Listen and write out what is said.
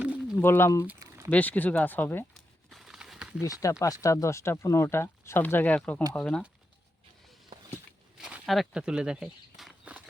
বললাম বেশ কিছু গাছ হবে, 20টা, 5টা, 10টা, 15টা, সব জায়গায় একরকম হবে না। আর একটা তুলে দেখাই।